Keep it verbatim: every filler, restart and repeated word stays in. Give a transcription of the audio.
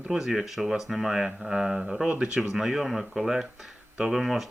Друзів, якщо у вас немає е, родичів, знайомих, колег, то ви можете.